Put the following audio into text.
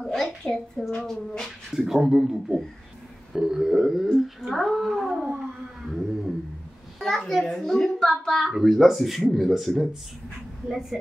Ok, c'est bon. C'est grand bambou pour vous. Ouais. Ah. Là, c'est flou, papa. Oui, là c'est flou, mais là c'est net. Là, c'est.